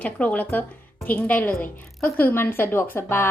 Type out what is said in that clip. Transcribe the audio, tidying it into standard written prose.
ชักโครกแล้วก็ทิ้งได้เลย ก็คือมันสะดวกสบาย